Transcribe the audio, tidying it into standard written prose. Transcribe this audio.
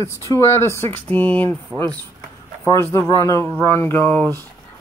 It's 2 out of 16 as far as the run goes.